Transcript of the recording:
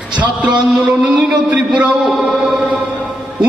Chhatro andolon wngwino Tripura o.